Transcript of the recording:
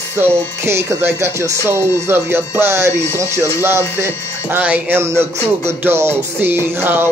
Okay, cause I got your souls of your bodies. Don't you love it? I am the Kruger doll. See how